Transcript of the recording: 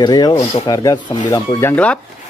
Real untuk harga 90. Jangan gelap.